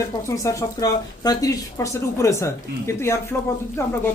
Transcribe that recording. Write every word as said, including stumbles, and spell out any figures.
পচন স্যার শতকরা প্রায় তিরিশ পার্সেন্ট উপরে স্যার, কিন্তু এয়ারফ্লো পদ্ধতিতে আমরা গত।